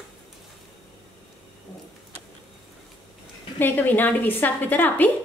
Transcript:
මේක විනාඩි 20ක් විතර අපි